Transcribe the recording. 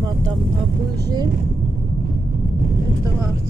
Ատամ բաբուժին, հետո։